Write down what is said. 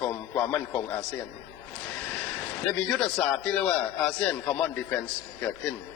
คมความมั่นคงอาเซียน ได้มียุทธศาสตร์ที่เรียกว่าอาเซียน Common Defense เกิดขึ้น